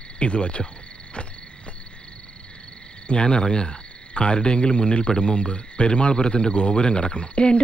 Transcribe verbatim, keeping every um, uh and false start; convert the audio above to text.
ഇത് വച്ചോ. ഞാൻ ഇറങ്ങ. ആരുടെയെങ്കിലും മുന്നിൽ പെടും മുമ്പ് പെരുമാൾപുരത്തിന്റെ ഗോപുരം കടക്കണം. രണ്ട്.